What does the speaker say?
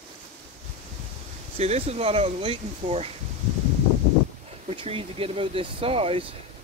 See, this is what I was waiting for trees to get about this size.